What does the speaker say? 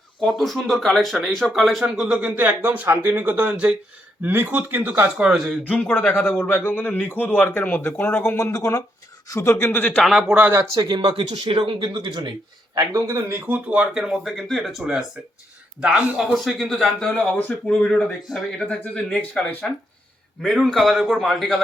কত সুন্দর কালেকশন। এইসব কালেকশনগুলো কিন্তু একদম শান্তিনিকেতন যে নিখুঁত কিন্তু কাজ করা হয়েছে। জুম করে দেখাতে বলবো, একদম কিন্তু নিখুঁত ওয়ার্কের মধ্যে, কোনো রকম কিন্তু কোনো সুতোর কিন্তু যে টানা পড়া যাচ্ছে কিংবা কিছু সেরকম কিন্তু কিছু নেই, একদম কিন্তু নিখুঁত ওয়ার্কের মধ্যে কিন্তু এটা চলে আসছে। দাম অবশ্যই কিন্তু জানতে হলে অবশ্যই পুরো ভিডিওটা দেখতে হবে। এটা থাকছে যে next collection, maroon কালারের উপর মাল্টি কালার।